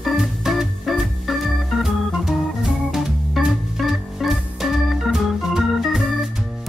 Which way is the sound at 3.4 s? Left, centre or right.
Centre.